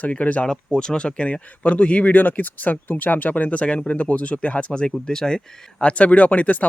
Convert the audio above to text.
सगळीकडे जाणं पोहोचणं शक्य नाही आहे, परंतु ही व्हिडिओ नक्कीच तुमच्या आमच्यापर्यंत सगळ्यांपर्यंत पोहोचू शकते, हाच माझा एक उद्देश आहे. आजचा व्हिडिओ आपण इथेच.